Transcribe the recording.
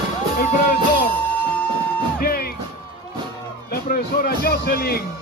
El profesor Jane, la profesora Jocelyn.